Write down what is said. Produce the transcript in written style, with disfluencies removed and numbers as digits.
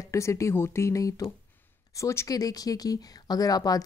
Electricity होती ही नहीं तो। सोच के देखिए कि अगर आप आज।